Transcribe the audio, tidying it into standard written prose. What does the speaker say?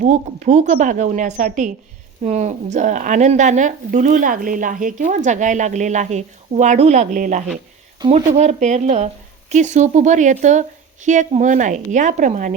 भूक भागवण्यासाठी आनंदानं डुलू लागलेला आहे किंवा जगायला लागलेला आहे, वाढू लागलेला आहे. मुठभर पेरलं की सूपभर येतं ही एक म्हण आहे. याप्रमाणे.